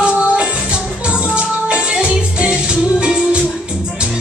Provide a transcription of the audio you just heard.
Santo amor me diste tú.